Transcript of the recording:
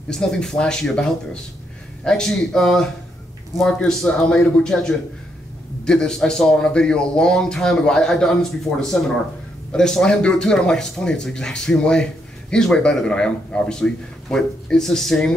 There's nothing flashy about this. Actually, Marcus Almeida Buchecha did this. I saw it on a video a long time ago. I'd done this before in a seminar, but I saw him do it too, and I'm like, it's funny, it's the exact same way. He's way better than I am, obviously, but it's the same.